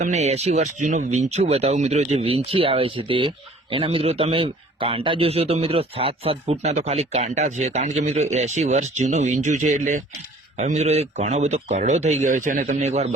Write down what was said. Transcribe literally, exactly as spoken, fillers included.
તમને એંશી વર્ષ જૂનો વિંછું બતાવું મિત્રો, જે વિંછી આવે છે તે એના મિત્રો તમે કાંટા જોશો તો મિત્રો સાત સાત ફૂટના તો ખાલી કાંટા છે, કારણ કે મિત્રો એંશી વર્ષ જૂનો વિંછું છે એટલે હવે મિત્રો એ ઘણો બધો કરડો થઈ ગયો છે. અને તમને એકવાર.